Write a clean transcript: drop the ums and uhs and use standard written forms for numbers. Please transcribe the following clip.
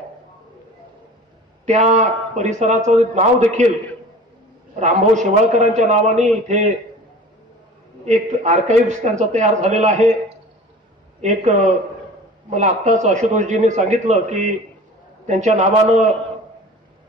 त्या परिसराचं नाव देखील रामभाऊ शेवाळकरांच्या नावाने इथे एक आर्काइव्ह त्यांचं तयार झालेलं आहे. एक मला आत्ताच आशुतोषजींनी सांगितलं की त्यांच्या नावानं.